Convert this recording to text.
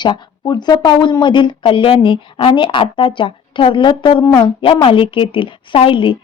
पुढचं पाऊलमधील कल्याणी आणि आताच्या ठरलं तर मग या मालिकेतील सायली.